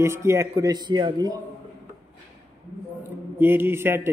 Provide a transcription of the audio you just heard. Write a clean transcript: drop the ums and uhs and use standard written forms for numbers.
इसकी एक्यूरेसी आ गई, ये रीसेट।